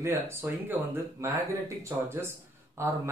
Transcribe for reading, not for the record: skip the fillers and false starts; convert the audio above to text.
இல்லையா? ஸோ இங்க வந்து magnetic charges R.